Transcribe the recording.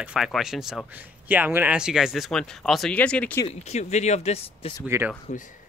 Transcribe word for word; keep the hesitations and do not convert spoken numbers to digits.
Like five questions. So yeah, I'm gonna ask you guys this one. Also, you guys get a cute, cute video of this this weirdo who's.